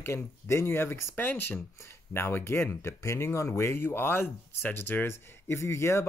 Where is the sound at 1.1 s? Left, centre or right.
Left.